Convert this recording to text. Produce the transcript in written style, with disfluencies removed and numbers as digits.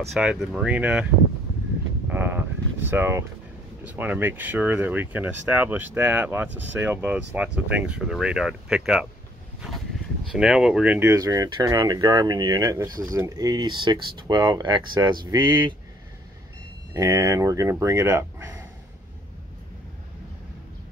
Outside the marina. So just want to make sure that we can establish that. Lots of sailboats, lots of things for the radar to pick up. So now what we're going to do is we're going to turn on the Garmin unit. This is an 8612 XSV, and we're going to bring it up.